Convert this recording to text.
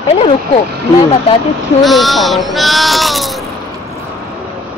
पहले रुको, मैं बताती हूँ क्यों नहीं खाना तुम्हें।